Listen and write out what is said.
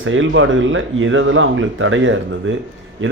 செயல்பாடுகளில் எதெல்லாம் அவங்களுக்கு தடையாக இருந்தது,